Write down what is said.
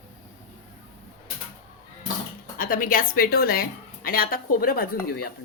आता मी गॅस पेटवलाय आणि आता खोबरं भाजून घेऊया आपण.